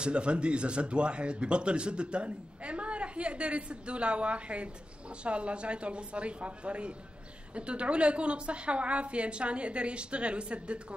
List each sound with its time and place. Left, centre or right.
0.0 s speech: right